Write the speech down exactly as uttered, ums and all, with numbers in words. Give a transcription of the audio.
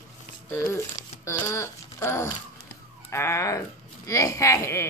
Uh, uh, uh, uh.